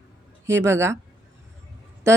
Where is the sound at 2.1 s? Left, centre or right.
Centre.